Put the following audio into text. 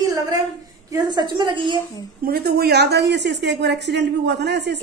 लग रहा है जैसे सच में लगी है। मुझे तो वो याद आ गई, जैसे इसका एक बार एक्सीडेंट भी हुआ था ना ऐसे।